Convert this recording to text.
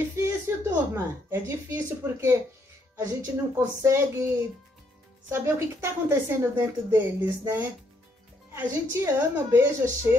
Difícil, turma. É difícil porque a gente não consegue saber o que está acontecendo dentro deles, né? A gente ama, beija, cheira.